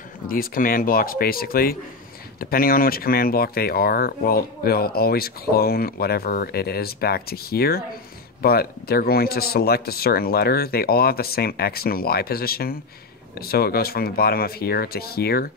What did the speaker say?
These command blocks basically, depending on which command block they are, well, they'll always clone whatever it is back to here, but they're going to select a certain letter. They all have the same X and Y position, so it goes from the bottom of here to here.